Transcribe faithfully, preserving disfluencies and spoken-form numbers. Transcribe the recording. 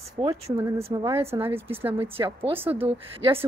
Свотч у мене не змивається навіть після миття посуду. Я